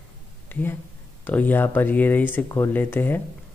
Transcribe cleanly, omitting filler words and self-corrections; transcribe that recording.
ठीक है, तो यहाँ पर ये रही, इसे खोल लेते हैं।